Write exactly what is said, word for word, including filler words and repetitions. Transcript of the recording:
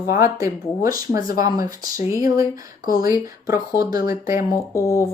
Борщ ми з вами вчили, коли проходили тему овочі.